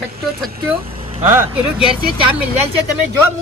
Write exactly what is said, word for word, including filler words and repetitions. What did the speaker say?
છટ્ટો છટ્ટો. હા. એનું ઘેર છે, ચા મિલ્યાલ છે, તમે જો.